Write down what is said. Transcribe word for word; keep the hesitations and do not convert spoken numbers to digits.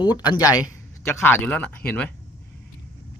อันใหญ่จะขาดอยู่แล้วนะเห็นไหม